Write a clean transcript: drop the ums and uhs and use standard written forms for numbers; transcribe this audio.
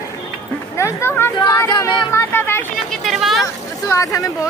दोस्तों हम जा रहे हैं माता वैष्णो के दरबार। सो आज हमें बहुत।